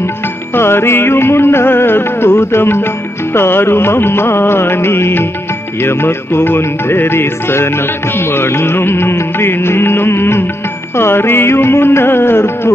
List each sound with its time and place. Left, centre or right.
0.6 s music: left